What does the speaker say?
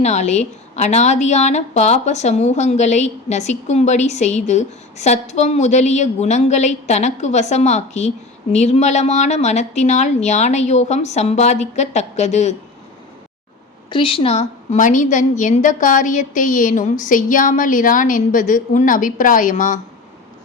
னாலே அநாதியான பாப சமூகங்களை நசிக்கும்படி செய்து சத்வம் முதலிய குணங்களைத் தனக்கு வசமாக்கி நிர்மலமான மனத்தினால் ஞான யோகம் சம்பாதிக்கத் தக்கது. கிருஷ்ணா, மனிதன் எந்தக் காரியத்தையேனும் செய்யாமலிரானென்பது உன் அபிப்பிராயமா?